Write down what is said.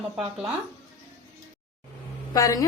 நம்ம பார்க்கலாம். பாருங்க.